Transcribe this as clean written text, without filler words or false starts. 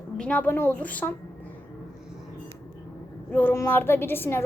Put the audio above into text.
1000 abone olursam yorumlarda birisine.